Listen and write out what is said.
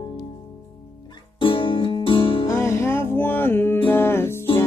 I have one last chance.